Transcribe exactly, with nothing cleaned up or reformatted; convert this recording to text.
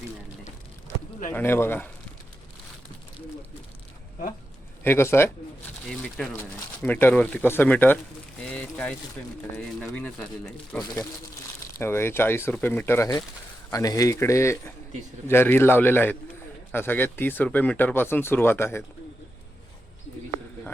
आणि हे बघा, हे कसं आहे? हे मीटरवर आहे. मीटरवरती. कसं मीटर? हे चाळीस रुपये मीटर आहे. हे नवीनच आलेलं आहे. ओके, हे बघा, हे चाळीस रुपये मीटर आहे. आणि हे इकडे तीस रुपये. ज्या रील लावलेल्या आहेत, ह्या सगळ्या तीस रुपये मीटरपासून सुरुवात आहेत. वीस रुपये.